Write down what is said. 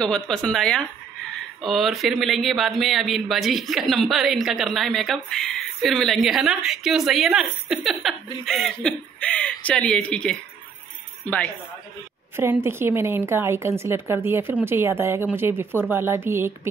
बहुत पसंद आया। और फिर मिलेंगे बाद में, अभी इन बाजी का नंबर है, इनका करना है मेकअप, फिर मिलेंगे, है ना? क्यों, सही है ना? बिल्कुल। चलिए ठीक है, बाय। फ्रेंड देखिए मैंने इनका आई कंसीलर कर दिया, फिर मुझे याद आया कि मुझे बिफोर वाला भी एक पिक।